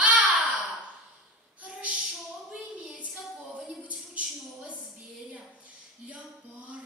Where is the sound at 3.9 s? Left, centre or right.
Right.